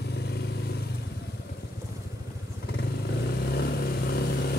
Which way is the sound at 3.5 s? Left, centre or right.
Left.